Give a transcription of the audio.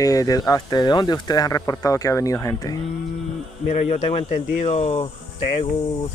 ¿Hasta de dónde ustedes han reportado que ha venido gente? Mira, yo tengo entendido Tegus,